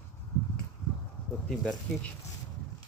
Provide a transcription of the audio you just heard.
Тут Timber Hitch.